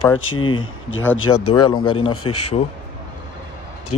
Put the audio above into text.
Parte de radiador, a longarina fechou.